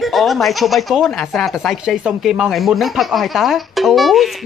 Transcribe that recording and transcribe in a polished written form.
អូម៉ែឈប់ឲ្យកូនអាស្រាតសៃខ្ចីសុំគេមកថ្ងៃមុនហ្នឹងផឹកអស់ហើយតើអូយ។